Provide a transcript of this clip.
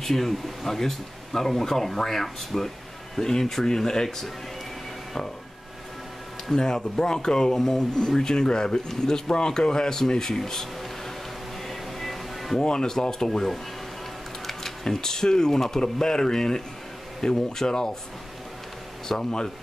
In, I guess I don't want to call them ramps, but the entry and the exit. Now the Bronco, I'm gonna reach in and grab it. This Bronco has some issues. One, it's lost a wheel. And two, when I put a battery in it, it won't shut off. So I'm gonna